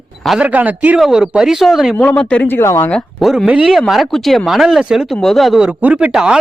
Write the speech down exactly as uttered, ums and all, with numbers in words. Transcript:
அதற்கான தீர்வை ஒரு பரிசோதனை மூலமா தெரிஞ்சுக்கலாம் வாங்க. ஒரு மெல்லிய மரக்குச்சியை மணல்ல செலுத்தும் போது அது ஒரு குறிப்பிட்ட ஆழ.